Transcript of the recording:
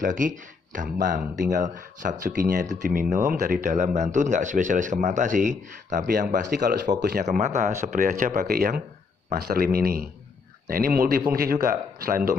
Lagi gampang, tinggal Satsukinya itu diminum dari dalam bantu, nggak spesialis ke mata sih, tapi yang pasti kalau fokusnya ke mata, spray aja pakai yang Master Lim ini. Nah ini multifungsi juga, selain untuk